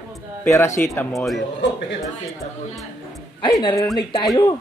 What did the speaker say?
Paracetamol. Ay, naririnig tayo.